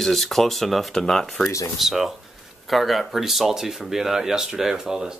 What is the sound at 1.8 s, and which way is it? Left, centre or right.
Speech, centre.